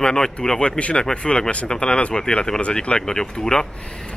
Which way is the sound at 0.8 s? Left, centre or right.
Left.